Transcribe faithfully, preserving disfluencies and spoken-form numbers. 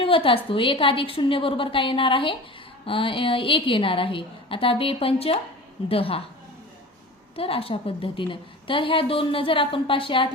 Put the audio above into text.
मिळवत असतो. एक अधिक शून्य बरोबर काय येणार आहे? एक येणार आहे. आता बे पंच दहा. तर अशा पद्धतीनं, तर ह्या दोन जर आपण पाचशे आठ.